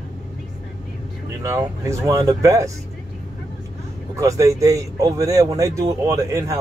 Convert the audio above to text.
You know, he's one of the best. Because they over there, when they do all the in-house